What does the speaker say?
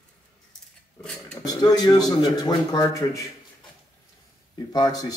I'm still using the twin cartridge epoxy